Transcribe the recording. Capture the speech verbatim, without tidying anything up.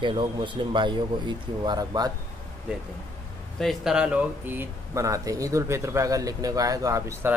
के लोग मुस्लिम भाइयों को ईद की मुबारकबाद देते हैं। तो इस तरह लोग ईद मनाते हैं। ईद उल फित्र पर अगर लिखने को आए तो आप इस तरह।